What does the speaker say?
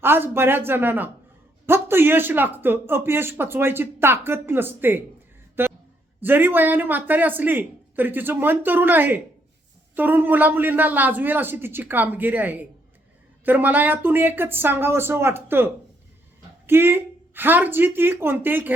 आज बऱ्याच जणांना फक्त यश लागतं, अपयश पचवायची ताकद नसते. तर जरी वयाने म्हातारी असली तरी तिचं मन तरुण आहे. तरुण मुलामुलींना लाजवेल अशी तिची कामगिरी आहे. तर मला यातून एकच सांगावंसं वाटतं की हार जीत ही कोणत्याही खेळात.